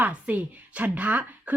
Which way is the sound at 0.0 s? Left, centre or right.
Right.